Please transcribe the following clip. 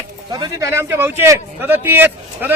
37 झाले आमच्या भाऊचे. 37.